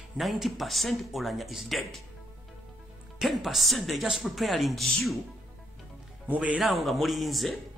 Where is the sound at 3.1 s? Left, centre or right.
Centre.